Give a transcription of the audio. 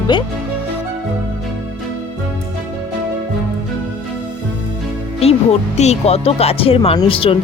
এই ভর্তি কত কাছের মানুষজন।